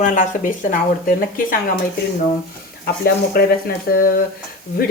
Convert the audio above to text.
कोणाला असं बेसन आवडतं नक्की सांगा मैत्रिणींनो. आपल्या मोकळ्या बेसनाचं व्हिडिओ.